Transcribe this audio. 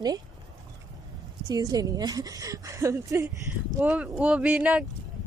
चीज़ लेनी है। वो भी ना।